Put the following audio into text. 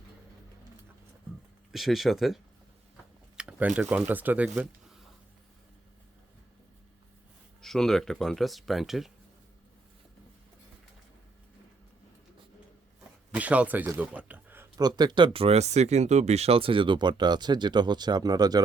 সেই সাথে প্যান্টের কন্ট্রাস্টটা দেখবেন, সুন্দর একটা কন্ট্রাস্ট প্যান্টের, বিশাল সাইজের দোপাট্টা। প্রত্যেকটা ড্রেসে কিন্তু বিশাল সাইজের দোপাট্টা আছে, যেটা হচ্ছে আপনারা যারা